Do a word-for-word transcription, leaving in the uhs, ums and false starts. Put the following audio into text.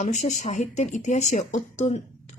মানুষের সাহিত্যের ইতিহাসে অত্যন্ত।